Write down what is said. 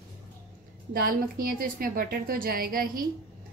दाल मखनी है तो इसमें बटर तो जाएगा ही।